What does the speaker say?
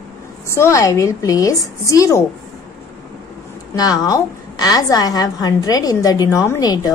So I will place 0. Now, as I have 100 in the denominator,